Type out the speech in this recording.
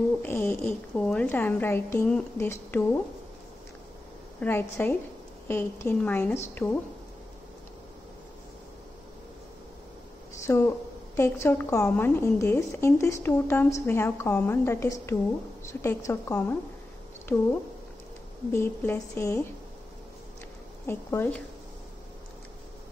2a equal, I am writing this 2 right side, 18 minus 2. So takes out common in this two terms we have common, that is 2. So takes out common 2 b plus a equal.